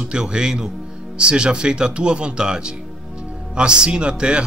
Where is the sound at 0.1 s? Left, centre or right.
Right.